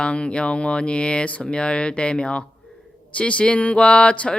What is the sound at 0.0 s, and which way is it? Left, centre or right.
Speech, left.